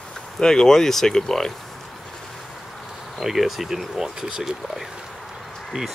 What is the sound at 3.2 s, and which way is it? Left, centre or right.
Speech, centre.